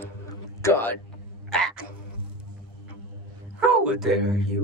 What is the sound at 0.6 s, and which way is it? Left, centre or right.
Speech, centre.